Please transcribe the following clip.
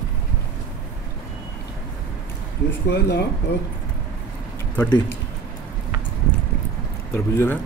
30 30। तरबूजे में।